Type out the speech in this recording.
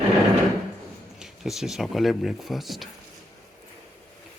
হচ্ছে সকালে ব্রেকফাস্ট।